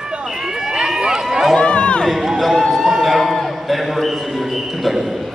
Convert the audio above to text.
All pre-game conductors come down, band directors and the conductor.